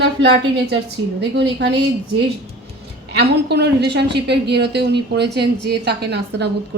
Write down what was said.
Flirty nature ছিল। দেখুন, এখানে যে এমন কোনো রিলেশনশিপের গেরোতে উনি পড়েছেন যে তাকে নাস্তানাবুদ।